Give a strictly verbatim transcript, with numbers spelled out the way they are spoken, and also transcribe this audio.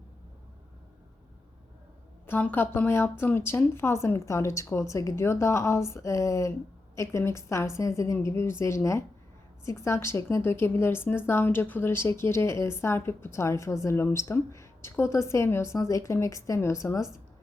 Tam kaplama yaptığım için fazla miktarda çikolata gidiyor. Daha az e, eklemek isterseniz dediğim gibi üzerine zikzak şeklinde dökebilirsiniz. Daha önce pudra şekeri e, serpip bu tarifi hazırlamıştım. Çikolata sevmiyorsanız, eklemek istemiyorsanız.